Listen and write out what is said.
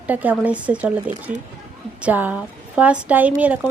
কেমন এসছে চলো দেখি। যা, ফার্স্ট টাইমই এরকম।